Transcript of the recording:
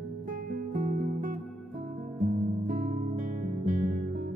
(no speech)